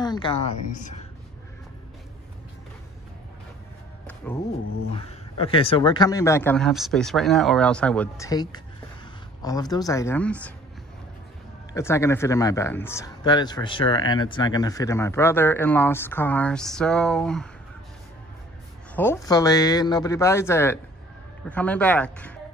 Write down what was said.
Guys. Ooh. Okay, so we're coming back. I don't have space right now, or else I would take all of those items. It's not gonna fit in my Benz. That is for sure. And it's not gonna fit in my brother-in-law's car. So hopefully nobody buys it. We're coming back.